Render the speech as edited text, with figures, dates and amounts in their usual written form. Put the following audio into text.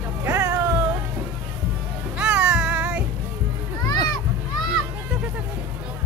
Go! Hi!